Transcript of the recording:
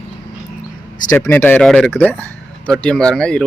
Stepney டயரோடு இருக்குது. தொட்டியும் பாருங்கள்.